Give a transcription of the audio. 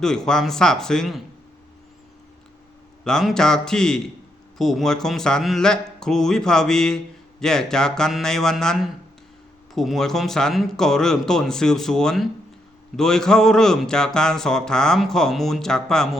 ด้วยความซาบซึ้ง หลังจากที่ผู้หมวดคมสันและครูวิภาวีแยกจากกันในวันนั้น ผู้หมวดคมสันก็เริ่มต้นสืบสวน โดยเขาเริ่มจากการสอบถามข้อมูลจากป้าม่